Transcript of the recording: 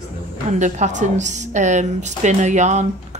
And the patterns spin a yarn.